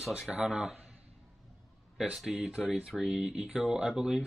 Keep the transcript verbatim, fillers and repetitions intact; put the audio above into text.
Susquehanna S D thirty-three Eco, I believe.